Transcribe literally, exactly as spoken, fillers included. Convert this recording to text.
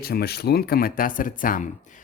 Шлунками та серцями.